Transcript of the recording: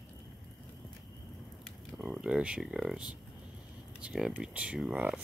Oh, there she goes. It's gonna be too hot.